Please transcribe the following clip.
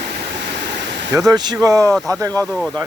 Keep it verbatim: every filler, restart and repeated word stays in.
여덟 시가 다 돼가도 날.